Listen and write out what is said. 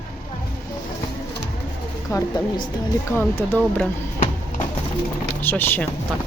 Карта міста Аліканте, добре. Що ще? Так,